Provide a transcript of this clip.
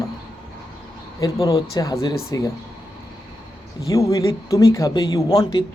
এরপর হচ্ছে হাজিরের সিগা। You will eat, তুমি খাবে। You won't eat.